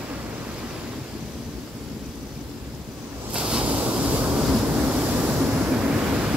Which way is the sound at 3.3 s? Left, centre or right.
Centre.